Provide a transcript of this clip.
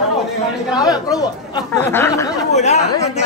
ក្រោយគ្រូ។